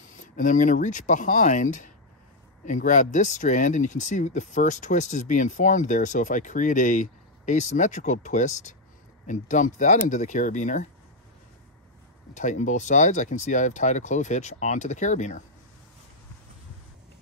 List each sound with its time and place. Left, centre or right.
0.2 s speech: left
12.4 s speech: left